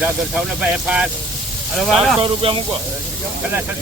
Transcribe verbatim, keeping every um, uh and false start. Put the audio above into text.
ચારસો રૂપિયા મૂકો.